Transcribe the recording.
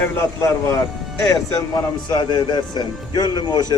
Evlatlar var. Eğer sen bana müsaade edersen, gönlümü hoş.